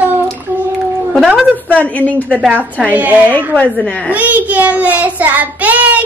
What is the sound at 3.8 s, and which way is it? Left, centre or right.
Speech, centre.